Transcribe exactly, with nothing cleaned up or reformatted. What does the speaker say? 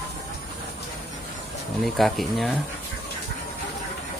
Ini kakinya.